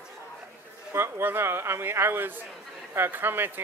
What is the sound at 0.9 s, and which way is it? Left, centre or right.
Speech, right.